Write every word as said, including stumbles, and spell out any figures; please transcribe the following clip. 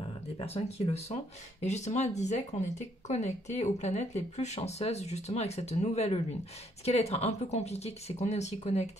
des personnes qui le sont. Et justement, elle disait qu'on était connecté aux planètes les plus chanceuses, justement avec cette nouvelle lune. Ce qui allait être un peu compliqué, c'est qu'on est aussi connecté